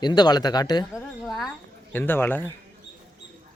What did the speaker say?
எந்த வாழைத்தை காட்டு? எந்த வாழை?